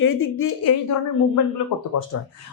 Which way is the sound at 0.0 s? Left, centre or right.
Left.